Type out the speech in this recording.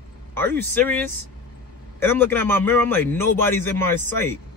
Are you serious? And I'm looking at my mirror, I'm like, nobody's in my sight.